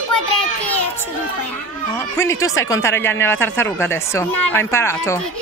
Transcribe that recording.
Quadretti e 5 anni. Ah, quindi tu sai contare gli anni alla tartaruga adesso? No, hai imparato?